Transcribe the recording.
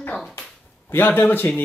不要对不起你。